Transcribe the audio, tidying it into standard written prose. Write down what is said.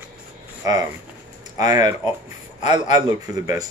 I look for the best.